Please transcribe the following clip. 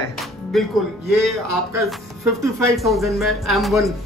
बिल्कुल, ये आपका 55,000 में M1।